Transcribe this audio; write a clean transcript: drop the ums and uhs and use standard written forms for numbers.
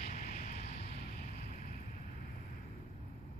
(no speech)